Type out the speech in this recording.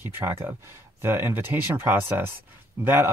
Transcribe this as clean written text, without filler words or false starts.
Keep track of. The invitation process, that